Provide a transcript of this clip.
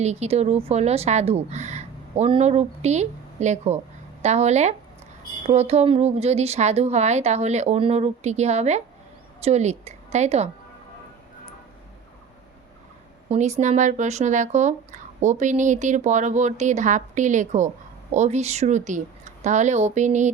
লিখিত রূপ হলো সাধু, অন্য রূপটি লেখো। তাহলে প্রথম রূপ যদি সাধু হয় তাহলে অন্য রূপটি কী হবে? চলিত, তাই তো? 19 নম্বর প্রশ্ন দেখো, অপিনিহিতির পরবর্তী ধাপটি লেখো। অভিশ্রুতি। তাহলে অপিনিহিতি।